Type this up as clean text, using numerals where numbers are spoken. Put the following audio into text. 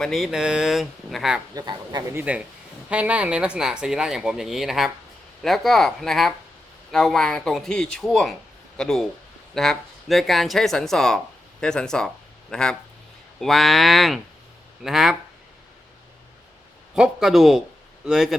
มานิดนึงนะครับยกขาข้างไปนิดนึงให้นั่งในลักษณะสรีระอย่างผมอย่างนี้นะครับ แล้วก็นะครับ เราวางตรงที่ช่วงกระดูกนะครับ โดยการใช้สันศอกนะครับ วาง นะครับ พบกระดูกเลยกระ